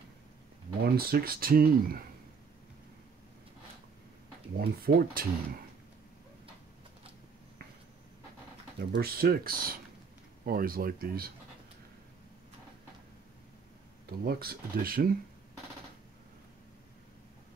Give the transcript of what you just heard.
116. 114. Number 6. Always like these. Deluxe edition.